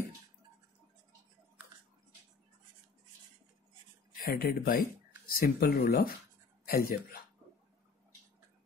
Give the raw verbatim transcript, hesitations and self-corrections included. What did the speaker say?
Added by simple rule of algebra.